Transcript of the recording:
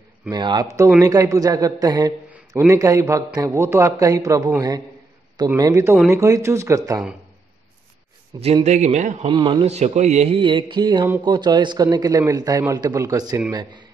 मैं आप तो उन्हीं का ही पूजा करते हैं, उन्हीं का ही भक्त हैं, वो तो आपका ही प्रभु हैं, तो मैं भी तो उन्हीं को ही चूज करता हूँ। जिंदगी में हम मनुष्य को यही एक ही हमको चॉइस करने के लिए मिलता है मल्टीपल क्वेश्चन में।